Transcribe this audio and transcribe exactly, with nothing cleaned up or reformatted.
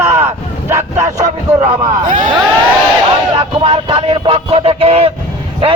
Doctor Shafiqur Rahman. আমরা কুমারখালীর পক্ষ থেকে।